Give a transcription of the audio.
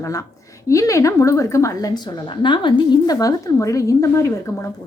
சொல்லலாம், இல்லைன்னா முழு வர்க்கம் அல்லன்னு சொல்லலாம். நான் வந்து இந்த வகுத்தல் முறையில் இந்த மாதிரி வர்க்கமூலம்.